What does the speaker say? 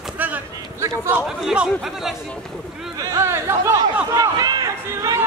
Lekker val, hebben Lexi. Hey, ja.